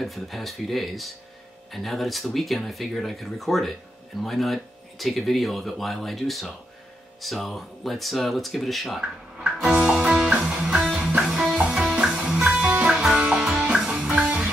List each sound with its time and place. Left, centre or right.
0.0 s speech: centre
9.4 s music: centre
9.9 s music: centre